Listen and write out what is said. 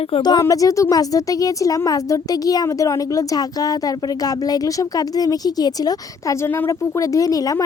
তো আমরা যেহেতু মাছ ধরতে গিয়েছিলাম, মাছ ধরতে গিয়ে আমাদের অনেকগুলো ঝাঁকা, তারপরে গাবলা এগুলো সব কাদাতে মেখে গিয়েছিল, তার জন্য আমরা পুকুরে ধুয়ে নিলাম।